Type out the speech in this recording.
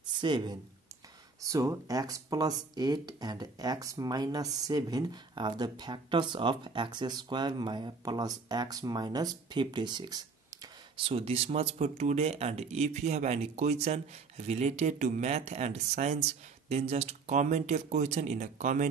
7. So x plus 8 and x minus 7 are the factors of x square plus x minus 56. So this much for today, and if you have any question related to math and science, then just comment your question in a comment.